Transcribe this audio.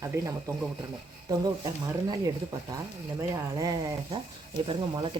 அப்படியே நம்ம தொங்க விட்டுறணும். தொங்க விட்டால் மறுநாள் எடுத்து பார்த்தா இந்த மாதிரி அழகாக இங்கே பாருங்கள், முளை.